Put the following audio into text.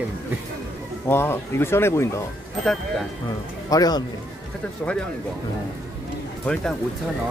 와, 이거 시원해 보인다. 화작단. 응, 화려하네. 화작도 화려한 거. 벌당 5,000원.